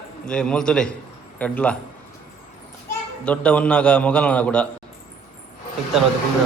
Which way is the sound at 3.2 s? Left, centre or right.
Centre.